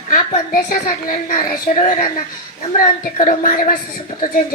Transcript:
आपण देशासाठी लढणाऱ्या शूरवीरांना नम्र विनंती करू. माझ्या भाषेत संपतो. जय.